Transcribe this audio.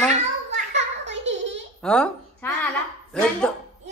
हा. छान आला. एकदम.